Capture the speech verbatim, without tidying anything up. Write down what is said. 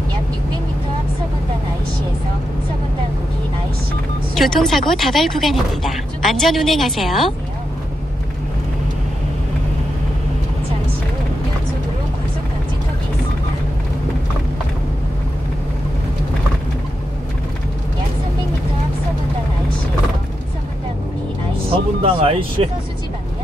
약 육백 미터 앞 서분당 아이씨에서 서분당 고기 아이씨. 교통사고 다발 구간입니다. 안전 운행하세요. 잠시 후 연속으로 과속 방지턱이 있습니다. 약 삼백 미터 앞 서분당 아이씨에서 서분당 고기 아이씨. 서분당 아이씨. 서수지 방면.